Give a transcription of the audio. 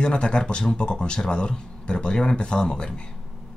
No atacar por ser un poco conservador, pero podría haber empezado a moverme.